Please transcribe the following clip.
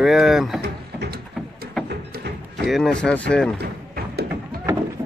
Vean quiénes hacen.